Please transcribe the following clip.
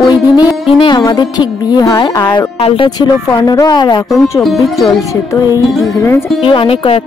ওই দিনে আমাদের ঠিক বিয়ে হয়। আর সালটা ছিল 15 আর এখন 24 চলছে। তো এই ডিফারেন্স অনেক কয়েক।